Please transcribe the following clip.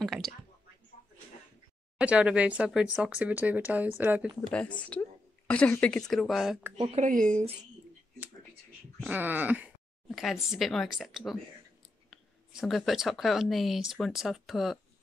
I'm going to. I don't know what I mean, so I put socks in between my toes and hoping for the best. I don't think it's going to work. What could I use? Okay, this is a bit more acceptable. So I'm going to put a top coat on these once I've put